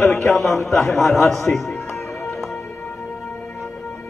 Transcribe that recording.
क्या मांगता है महाराज से?